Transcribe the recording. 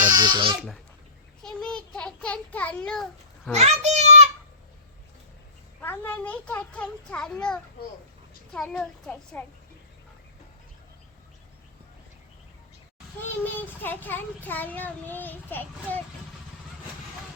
इकडं बसलाय. मी स्टेशन चाललो. हा. मामा, मी स्टेशन चाललो. चाललो स्टेशन. मी स्टेशन चाललो, मी स्टेशन.